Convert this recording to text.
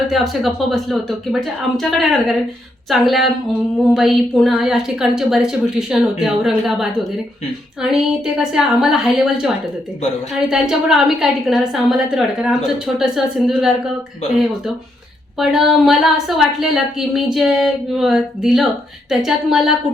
ते असे गप्प बसलो होतो की म्हणजे आमच्याकडे येणार, कारण चांगल्या मुंबई, पुणा या ठिकाणचे बरेचसे ब्युटिशियन होते, औरंगाबाद वगैरे. आणि ते कसे आम्हाला हाय लेवलचे वाटत होते. आणि त्यांच्यापुढे आम्ही काय टिकणार असं आम्हाला तरी वाटत, कारण आमचं छोटंसं सिंधुदुर्गासारखं हे होतं. पण मला असं वाटलेलं की मी जे दिलं त्याच्यात मला.